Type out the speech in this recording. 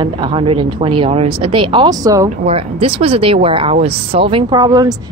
$120 a day. Also, this was a day where I was solving problems.